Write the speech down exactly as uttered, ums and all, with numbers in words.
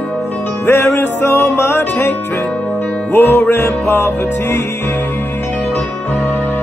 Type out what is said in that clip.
There is so much hatred, war and poverty.